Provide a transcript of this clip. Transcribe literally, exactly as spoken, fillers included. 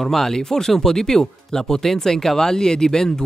Normali, forse un po' di più. La potenza in cavalli è di ben.